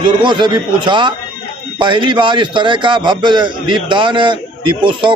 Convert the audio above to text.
बुजुर्गों से भी पूछा, पहली बार इस तरह का भव्य दीपदान दीपोत्सव।